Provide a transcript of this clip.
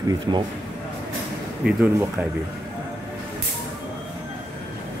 Gratuitement، بدون مقابل.